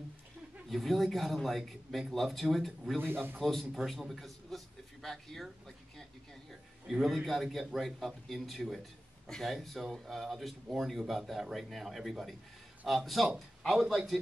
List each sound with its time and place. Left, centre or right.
0.7 s speech: centre
3.0 s a man's voice: right
3.3 s speech: centre
6.9 s speech: centre